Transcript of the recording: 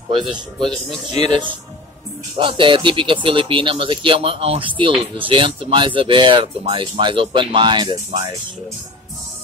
Coisas muito giras. Pronto, é a típica filipina, mas aqui é um estilo de gente mais aberto, mais open-minded, mais.